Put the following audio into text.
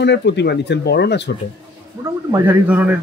ধরনের প্রতিমা নিচ্ছেন, বড় না ছোট? মোটামুটি মাঝারি ধরনের।